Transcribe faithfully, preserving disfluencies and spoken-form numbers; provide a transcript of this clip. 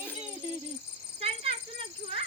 सारिका, तुला घेऊ हा?